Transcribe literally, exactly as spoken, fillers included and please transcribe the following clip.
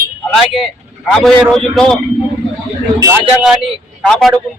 అలాగే రాబోయే రోజుల్లో రాజ్యాంగాన్ని కాపాడుకుంటూ.